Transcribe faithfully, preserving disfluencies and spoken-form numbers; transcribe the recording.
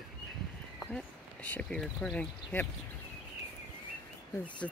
I should be recording. Yep. This is